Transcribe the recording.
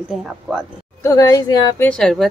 मिलते हैं आपको आगे। तो गाइस यहाँ पे शरबत।